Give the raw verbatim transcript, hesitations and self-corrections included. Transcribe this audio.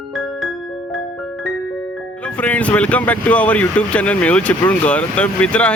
Hello friends, welcome back to our YouTube channel Mehul Chiplunkar. तर मित्र.